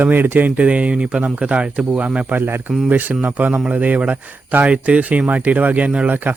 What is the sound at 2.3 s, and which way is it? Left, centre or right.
Speech, right.